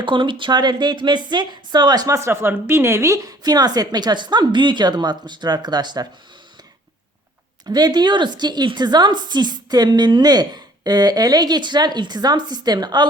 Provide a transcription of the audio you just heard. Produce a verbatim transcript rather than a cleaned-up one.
Ekonomik kar elde etmesi savaş masraflarını bir nevi finanse etmek açısından büyük adım atmıştır arkadaşlar. Ve diyoruz ki iltizam sistemini e, ele geçiren, iltizam sistemini.